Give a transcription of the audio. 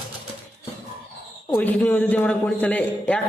ঐকিক নিয়মে যদি আমরা করি তাহলে এক।